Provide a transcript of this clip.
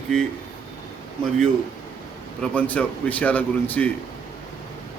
మరియు ప్రపంచ విషయాల గురించి.